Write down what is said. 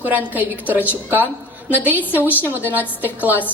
Куренка і Віктора Чубка надається учням 11 класів.